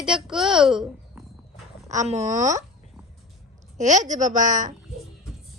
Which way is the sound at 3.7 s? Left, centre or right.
Right.